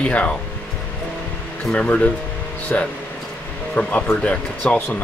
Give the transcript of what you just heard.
Howe commemorative set from Upper Deck. It's also